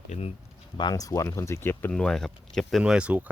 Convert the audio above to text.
เห็นบางสวนเพิ่นสิเก็บเป็นหน่วยครับ เก็บแต่หน่วยสุก